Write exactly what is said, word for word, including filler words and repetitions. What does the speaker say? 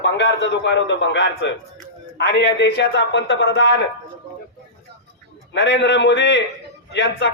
भंगारचं दुकान होतं, भंगारचं. आणि या देशाचा पंतप्रधान नरेंद्र मोदी यांचा.